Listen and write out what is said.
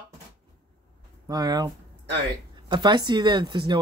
Alright. Alright. If I see that there's no